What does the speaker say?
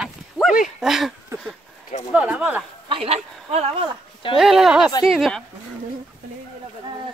Ui. Vola, vola, vai, vai, vola, vola. Le dà fastidio.